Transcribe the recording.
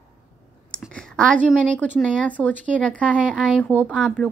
आज ही मैंने कुछ नया सोच के रखा है। I hope आप लोग।